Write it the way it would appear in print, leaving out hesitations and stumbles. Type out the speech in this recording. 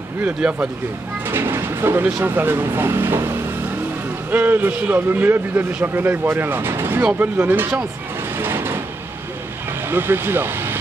Lui, il est déjà fatigué. Il faut donner chance à les enfants. Et le meilleur buteur du championnat ivoirien là, lui, on peut lui donner une chance. Le petit là.